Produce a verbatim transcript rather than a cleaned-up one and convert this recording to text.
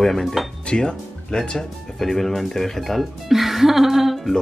Obviamente, chía, leche, preferiblemente vegetal.